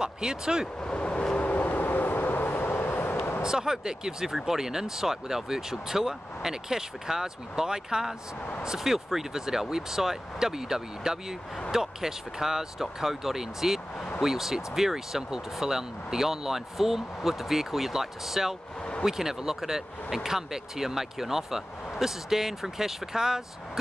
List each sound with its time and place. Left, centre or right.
0.0 s speech: centre
0.7 s vehicle: left
1.3 s vehicle: left
3.4 s speech: centre